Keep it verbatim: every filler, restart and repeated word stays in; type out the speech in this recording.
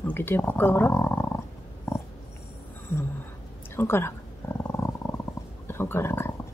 여기도 해볼까, 그럼? 음, 손가락. 손가락.